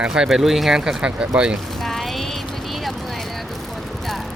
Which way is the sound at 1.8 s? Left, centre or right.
Centre.